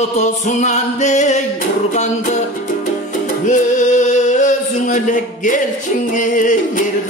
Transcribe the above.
Ортосунан эй урганды өзүң эле келчиң, эй.